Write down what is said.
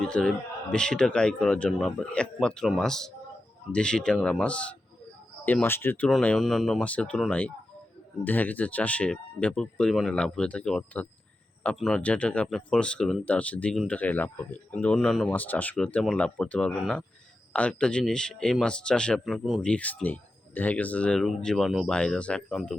ভিতরে বেশি টাকা আয় করার জন্য আপনার একমাত্র মাছ দেশি ট্যাংরা মাছ। এই মাছটির তুলনায় অন্যান্য মাছের তুলনায় দেখা গেছে চাষে ব্যাপক পরিমাণে লাভ হয়ে থাকে। অর্থাৎ আপনার যে টাকা আপনি খরচ করবেন তার চেয়ে দ্বিগুণ টাকায় লাভ হবে। কিন্তু অন্যান্য মাছ চাষ করে তেমন লাভ করতে পারবেন না। আরেকটা জিনিস, এই মাছ চাষে আপনার কোনো রিস্ক নেই। দেখা গেছে যে রোগ জীবাণু ভাইরাস আক্রান্ত।